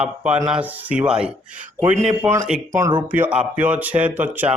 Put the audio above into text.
આપવાના સિવાય કોઈને પણ એક પણ રૂપિયો આપ્યો છે તો.